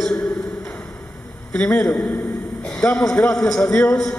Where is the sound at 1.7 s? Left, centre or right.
Centre.